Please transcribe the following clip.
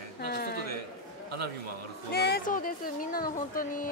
なんか外で花火も上がるそうね、そうです。みんなの本当に。